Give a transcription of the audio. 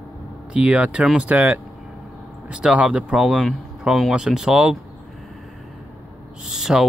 The thermostat still have the problem. Problem wasn't solved. So.